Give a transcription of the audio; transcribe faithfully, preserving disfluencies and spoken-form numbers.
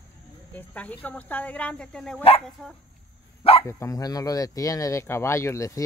Está así como está de grande, tiene buen pesor. Que esta mujer no lo detiene de caballo, le decía.